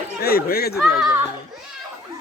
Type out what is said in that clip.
এই হয়ে গেছে তো একবার।